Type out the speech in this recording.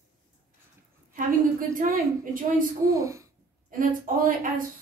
Having a good time, enjoying school. And that's all I ask.